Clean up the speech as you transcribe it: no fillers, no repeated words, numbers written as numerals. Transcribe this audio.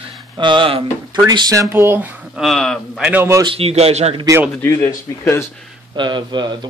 Pretty simple. I know most of you guys aren't going to be able to do this because of the